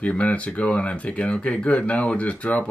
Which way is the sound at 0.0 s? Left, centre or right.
Left.